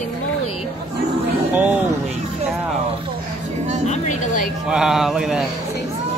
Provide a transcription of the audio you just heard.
Moly. Holy cow. I'm ready to like. Wow, look at that.